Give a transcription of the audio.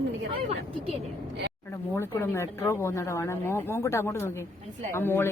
അവിടെ മോളിൽ കൂടെ മെട്രോ പോകുന്നിടമാണ്. മോൻകുട്ട അങ്ങോട്ട് നോക്കി. ആ മോളിൽ.